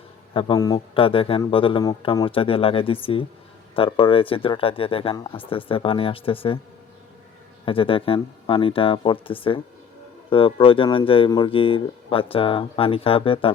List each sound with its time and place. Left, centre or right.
0.3 s speech: centre
7.6 s speech: left